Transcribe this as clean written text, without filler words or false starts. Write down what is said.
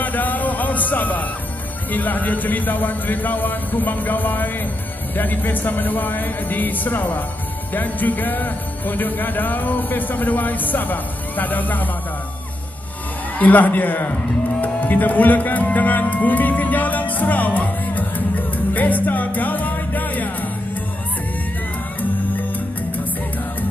Ngadau of Sabah. Inilah dia ceritawan-ceritawan Kumang Gawai dari Pesta Menuai di Sarawak dan juga untuk Ngadau Pesta Menuai Sabah, Tadau Kaamatan. Inilah dia. Kita mulakan dengan Bumi Kenyalang Sarawak, Pesta Gawai Dayak.